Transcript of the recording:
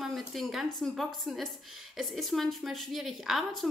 Mit den ganzen Boxen ist, es ist manchmal schwierig, aber zum